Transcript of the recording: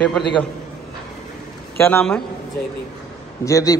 Paper दिखा। क्या नाम है? जयदीप। जयदीप।